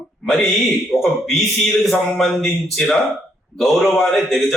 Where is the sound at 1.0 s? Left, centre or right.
Centre.